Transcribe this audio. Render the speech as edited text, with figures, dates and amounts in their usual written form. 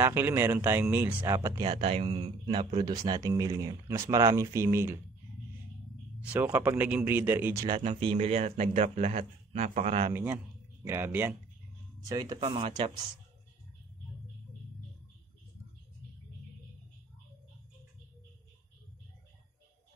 Luckily, meron tayong males. Apat yata yung na-produce nating male ngayon. Mas maraming female. So, kapag naging breeder age lahat ng female yan at nag-drop lahat, napakarami niyan. Grabe yan. So, ito pa mga chaps.